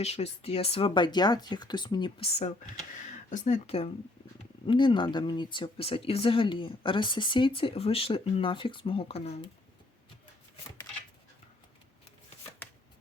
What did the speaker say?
Щось, і освободять, як хтось мені писав. Знаєте, не треба мені це писати. І взагалі, російці вийшли нафіг з мого каналу.